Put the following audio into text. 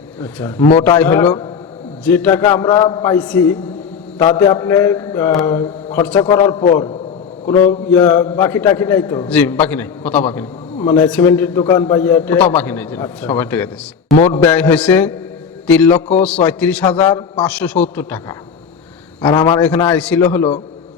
আচ্ছা, মোট আয় হলো যে টাকা আমরা পাইছি তাতে আপনি খরচা করার পর কোনো বাকি টাকি নাই তো? জি, বাকি নাই, কোথাও বাকি নেই। মানে সিমেন্টের দোকান বা ইয়াতে কোথাও বাকি নেই, জি, সবাই টাকা দিচ্ছে। মোট ব্যয় হয়েছে 3,36,570 টাকা। আর আমার এখানে আয় ছিল হলো